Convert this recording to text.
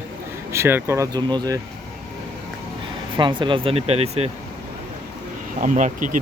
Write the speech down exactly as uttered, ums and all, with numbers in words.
Share করার জন্য যে ফ্রান্সের রাজধানী প্যারিসে আমরা কি কি।